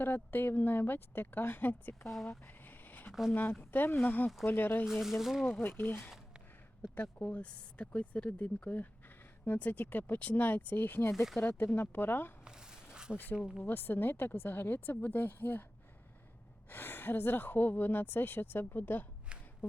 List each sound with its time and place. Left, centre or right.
0.0 s speech: left
2.5 s a sound: left
3.1 s speech: centre
3.6 s speech: left
4.9 s speech: centre
6.8 s speech: left
11.1 s speech: centre
11.4 s speech: left
12.5 s a sound: centre
13.6 s speech: left
16.6 s speech: left
19.3 s a sound: right